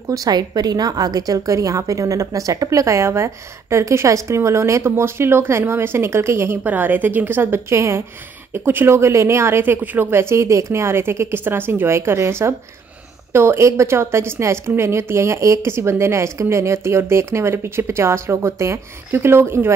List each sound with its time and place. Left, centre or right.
0.1 s a woman's voice: right
6.6 s a woman's voice: right